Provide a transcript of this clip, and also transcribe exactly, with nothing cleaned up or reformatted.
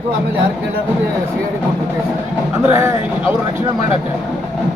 ಆಮೇಲೆ ಯಾರು ಕೇಳಾರ್ದೆ C I D ಕೊಟ್ಟರು ಕೇಸ್. ಅಂದರೆ ಅವ್ರ ರಕ್ಷಣೆ ಮಾಡಕ್ಕೆ.